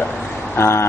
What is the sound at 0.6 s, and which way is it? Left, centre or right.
Speech, left.